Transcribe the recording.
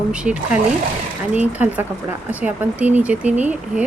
Sheet खाली आणि खालचा कपडा, असे आपण तिन्हीचे तिन्ही हे.